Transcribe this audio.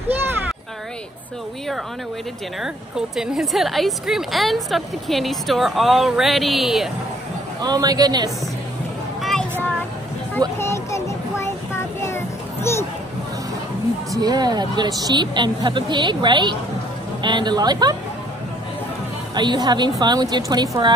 Yeah. All right, so we are on our way to dinner. Colton has had ice cream and stopped at the candy store already. Oh my goodness. I got a pig and a white puppy sheep. You did. You got a sheep and Peppa Pig, right? And a lollipop? Are you having fun with your 24-hour?